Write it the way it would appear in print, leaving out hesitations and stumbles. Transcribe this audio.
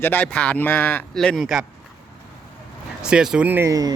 จะได้ผ่านมาเล่นกับ เสียศูนย์นี่